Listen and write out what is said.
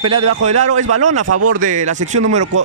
Pelea debajo del aro, es balón a favor de la sección número